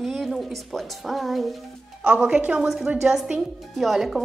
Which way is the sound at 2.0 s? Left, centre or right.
Right.